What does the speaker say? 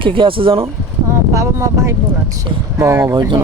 কে কে আছে জানো? বাবা মা ভাই বোন আছে। বাবা মা ভাই বোন।